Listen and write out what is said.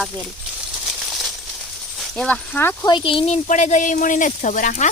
કેરી. એવા હાક હોય કે ઈનીન પડે ગયો એ મને નથી ખબર. આ હાક.